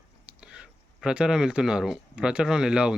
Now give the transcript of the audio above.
ప్రచారం వెళ్తున్నారు. ప్రచారం ఎలా ఉంది?